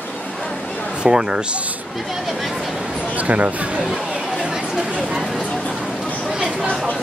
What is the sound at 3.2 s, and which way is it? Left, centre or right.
Speech, right.